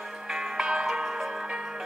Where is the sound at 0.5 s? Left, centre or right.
Centre.